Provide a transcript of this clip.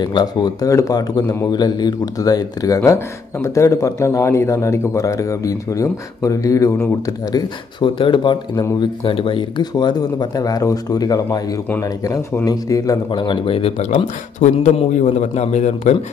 ஓகேங்களா? So third பார்ட்டுக்கும் இந்த மூவியில் லீடு கொடுத்து தான் எடுத்திருக்காங்க. நம்ம தேர்டு பார்ட்டில் நானி தான் நடிக்க போகிறாரு அப்படின்னு சொல்லியும் ஒரு லீடு ஒன்று கொடுத்துட்டாரு. So third part இந்த மூவிக்கு கண்டிப்பாக இருக்குது. ஸோ அது வந்து பார்த்தா வேறு ஒரு ஸ்டோரி களமாக இருக்கும்னு நினைக்கிறேன். ஸோ நெக்ஸ்ட் இயரில் அந்த படம் கண்டிப்பாக எதிர்பார்க்கலாம். ஸோ இந்த மூவி வந்து பார்த்தீங்கன்னா அமேசான் பிரைம்.